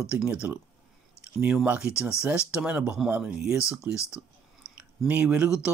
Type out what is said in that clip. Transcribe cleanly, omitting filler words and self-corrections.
కృతజ్ఞతలు. నీవు మాకు ఇచ్చిన శ్రేష్టమైన బహుమానం యేసుక్రీస్తు. నీ వెలుగుతో.